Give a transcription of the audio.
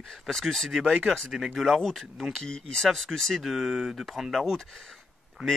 Parce que c'est des bikers, c'est des mecs de la route, donc ils savent ce que c'est de prendre la route. Mais